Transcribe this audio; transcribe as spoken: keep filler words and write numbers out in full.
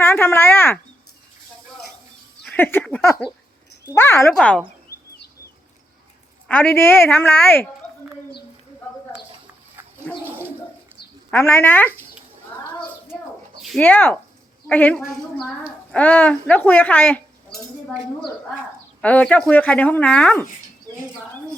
น้ำทำอะไรอ่ะ จักเปล่า บ้าหรือเปล่า เอาดีๆทำอะไร ทำอะไรนะ เยี่ยวก็เห็น เออ แล้วคุยกับใคร เออ เจ้าคุยกับใครในห้องน้ำ